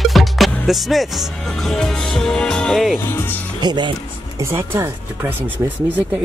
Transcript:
The Smiths. Hey. Hey man, is that depressing Smiths music that